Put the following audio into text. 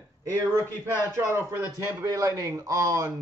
A rookie patch auto for the Tampa Bay Lightning on.